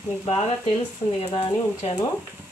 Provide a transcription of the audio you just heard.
మీకు బాగా తెలుస్తుంది కదా అని ఉంచాను.